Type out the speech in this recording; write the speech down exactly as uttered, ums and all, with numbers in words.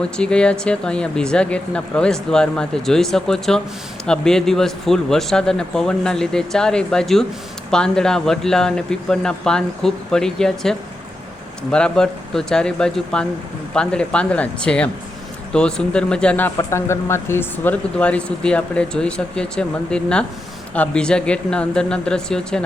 પહોંચી ગયા છે. તો અહીંયા બીજા ગેટના પ્રવેશ દ્વારમાં તે જોઈ શકો છો, આ બે દિવસ ફૂલ વરસાદ અને પવનના લીધે ચારેય બાજુ પાંદડા, વડલા અને પીપળના પાન ખૂબ પડી ગયા છે, બરાબર. તો ચારે બાજુ પાન પાંદડે પાંદડા જ છે એમ. તો સુંદર મજાના પટાંગણમાંથી સ્વર્ગદ્વારી સુધી આપણે જોઈ શકીએ છીએ. મંદિરના આ બીજા ગેટના અંદરના દ્રશ્યો છે.